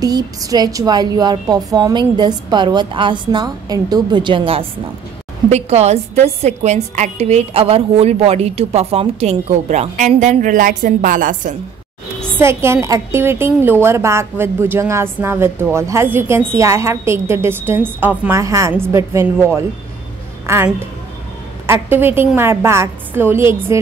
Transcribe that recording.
Deep stretch while you are performing this Parvatasana into Bhujangasana, because this sequence activate our whole body to perform King Cobra, and then relax in Balasana. Second, activating lower back with Bhujangasana with wall. As you can see, I have taken the distance of my hands between wall and activating my back. Slowly exhale.